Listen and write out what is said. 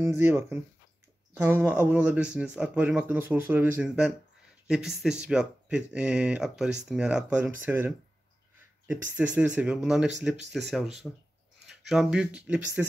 Kendinize iyi bakın. Kanalıma abone olabilirsiniz. Akvaryum hakkında soru sorabilirsiniz. Ben lepistesçi bir akvaristim yani akvaryum severim. Lepistesleri seviyorum. Bunların hepsi lepistes yavrusu. Şu an büyük lepistes.